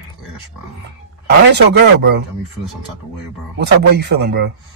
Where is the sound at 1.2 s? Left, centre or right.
Right.